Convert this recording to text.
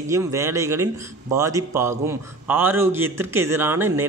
செய்யும் வேலைகளின் பாதிப்பாகும். ஆரோக்கியத்திற்கு எதிரான.